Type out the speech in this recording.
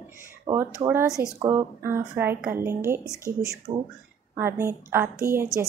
और थोड़ा सा इसको फ्राई कर लेंगे, इसकी खुशबू आती है। जैसे।